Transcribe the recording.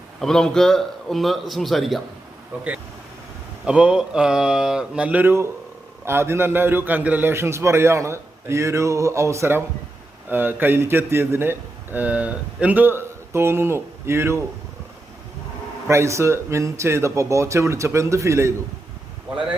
അപ്പോൾ നമുക്ക് ഒന്ന് സംസാരിക്കാം. ഓക്കെ. അപ്പോൾ നല്ലൊരു ആദ്യം തന്നെ ഒരു കൺഗ്രാലേഷൻസ് പറയുകയാണ് ഈ ഒരു അവസരം കയ്യിലേക്ക് എത്തിയതിന്. എന്ത് തോന്നുന്നു ഈ ഒരു പ്രൈസ് വിൻ ചെയ്തപ്പോൾ, ബോച്ചെ വിളിച്ചപ്പോൾ എന്ത് ഫീൽ ചെയ്തു? വളരെ.